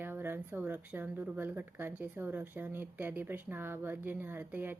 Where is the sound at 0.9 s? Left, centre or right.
Right.